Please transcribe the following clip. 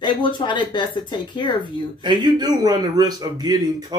They will try their best to take care of you. And you do run the risk of getting